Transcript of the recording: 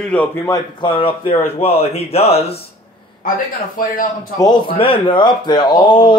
Dope, he might be climbing up there as well, and he does. Are they gonna fight it out on top of the ladder? Both men are up there. Oh.